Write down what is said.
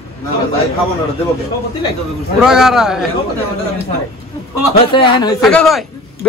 না না, তাই খাবো না, দেবো। পুরো গাড়া। হয়েছে, হ্যাঁ, হয়েছে। আকাশ ভাই।